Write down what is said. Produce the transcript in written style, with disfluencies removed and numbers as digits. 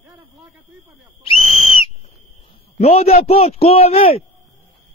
No deport, go away.